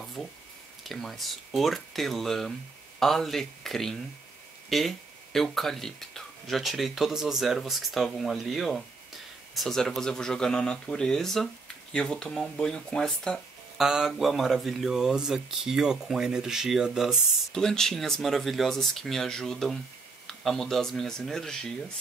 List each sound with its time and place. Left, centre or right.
0.2 s speech: centre
13.7 s speech: centre
17.5 s speech: centre